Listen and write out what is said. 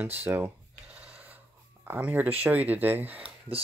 So I'm here to show you today. This